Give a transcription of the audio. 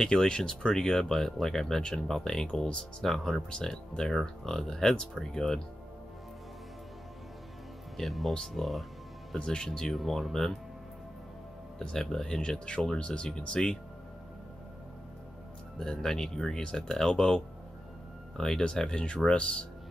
Articulation's pretty good, but like I mentioned about the ankles, it's not 100% there. The head's pretty good. Get most of the positions you would want them in. Does have the hinge at the shoulders, as you can see. Then 90 degrees at the elbow. He does have hinged wrists.